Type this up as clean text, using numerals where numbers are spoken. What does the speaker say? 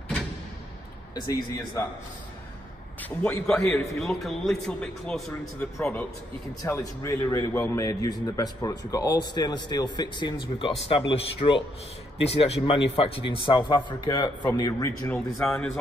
As easy as that. And what you've got here, if you look a little bit closer into the product, you can tell it's really, really well made using the best products. We've got all stainless steel fixings, we've got a Stabilus strut. This is actually manufactured in South Africa from the original designers.